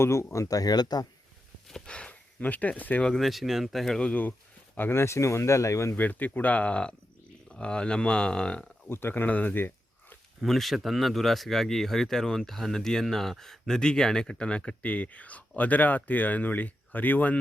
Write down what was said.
ಅಂತ ಹೇಳ್ತಾ ಅಷ್ಟೇ. ಸೇವ್ ಅಘನಾಶಿನಿ ಅಂತ ಹೇಳೋದು, ಅಘನಾಶಿನಿ ಒಂದೇ ಅಲ್ಲ, ಇವನ್ ಬೆಡ್ತಿ ಕೂಡ ನಮ್ಮ ಉತ್ತರ ಕನ್ನಡದ ನದಿ. ಮನುಷ್ಯ ತನ್ನ ದುರಾಸೆಗಾಗಿ ಹರಿತಾ ಇರುವಂತಹ ನದಿಯನ್ನು, ನದಿಗೆ ಅಣೆಕಟ್ಟನ್ನು ಕಟ್ಟಿ ಅದರ ನೋಡಿ ಹರಿವನ್ನು.